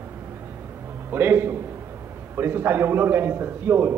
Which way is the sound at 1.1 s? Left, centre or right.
Right.